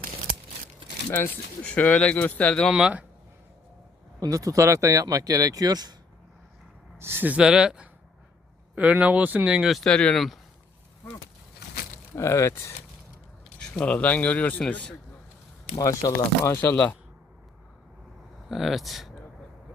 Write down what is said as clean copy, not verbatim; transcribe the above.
Ben şöyle gösterdim ama bunu tutaraktan yapmak gerekiyor. Sizlere örnek olsun diye gösteriyorum. Evet. Şuralardan görüyorsunuz. Maşallah maşallah. Evet.